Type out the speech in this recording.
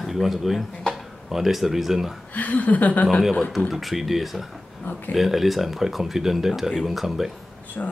If you want to go in. Oh, that's the reason. Normally about 2 to 3 days. Then at least I'm quite confident that it won't come back. Sure.